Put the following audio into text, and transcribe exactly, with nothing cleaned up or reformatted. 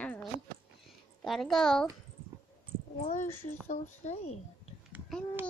Gotta go. Why is she so sad? I mean.